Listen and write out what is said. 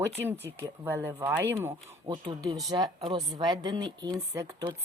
Потім тільки виливаємо отуди вже розведений інсектоцид.